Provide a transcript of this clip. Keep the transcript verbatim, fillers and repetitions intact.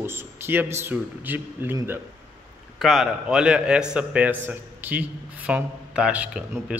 Que absurdo, de linda. Cara, olha essa peça, que fantástica no pescoço.